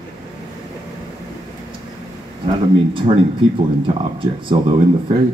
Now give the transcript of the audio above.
And I don't mean turning people into objects, although in the fairy